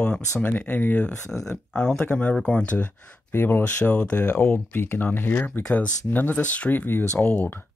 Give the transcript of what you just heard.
I don't think I'm ever going to be able to show the old beacon on here because none of the street view is old.